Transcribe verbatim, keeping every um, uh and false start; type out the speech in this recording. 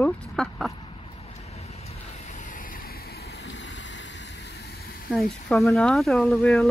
Nice promenade all the way along.